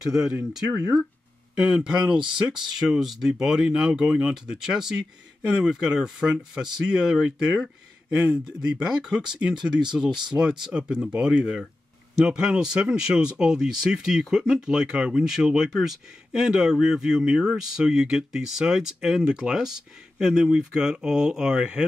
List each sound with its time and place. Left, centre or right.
0.0 s speech: centre
0.7 s speech: right